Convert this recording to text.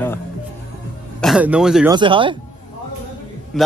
No one's there. You want to say hi?